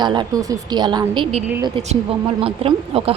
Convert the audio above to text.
అలా 250 అలా అండి. ఢిల్లీలో తెచ్చిన బొమ్మలు మాత్రం ఒక